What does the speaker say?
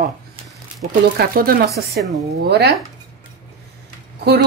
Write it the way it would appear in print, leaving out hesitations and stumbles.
Ó, vou colocar toda a nossa cenoura.